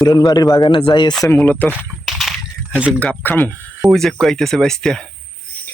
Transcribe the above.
পুরান বাড়ির বাগানে যাই এসে মূলত গাপ খামু। ওই যে কইতেছে বাইস্তিয়া।